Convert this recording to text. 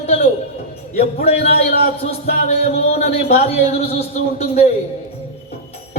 గంటలు ఎప్పుడైనా ఇలా చూస్తావేమోనని భార్య ఎదురు చూస్తూ ఉంటుంది.